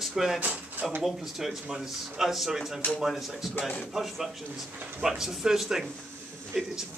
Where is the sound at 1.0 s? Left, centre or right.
Centre.